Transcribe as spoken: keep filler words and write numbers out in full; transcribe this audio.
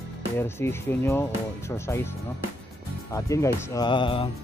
Ehersisyo nyo o exercise, ano. At yun guys, uh,